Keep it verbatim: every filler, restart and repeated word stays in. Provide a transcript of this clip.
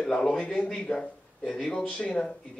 La lógica indica es digoxina y